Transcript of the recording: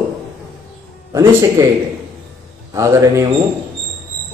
ಅನಿಸಿಕೆ ಇದೆ. ಆದರೆ ನೀವು.